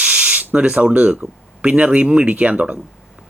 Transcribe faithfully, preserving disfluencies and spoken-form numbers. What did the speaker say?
എന്നൊരു സൗണ്ട് കേൾക്കും. പിന്നെ റിം ഇടിക്കാൻ തുടങ്ങും.